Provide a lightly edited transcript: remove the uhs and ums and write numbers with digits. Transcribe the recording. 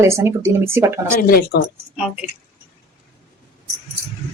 వేసాను. ఇప్పుడు దీన్ని మిక్సీ పట్టుకున్నాను. ఇందులో వేసుకోవాలి. ఓకే.